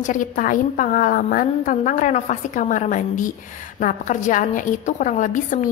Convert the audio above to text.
Ceritain pengalaman tentang renovasi kamar mandi. Nah, pekerjaannya itu kurang lebih seminggu.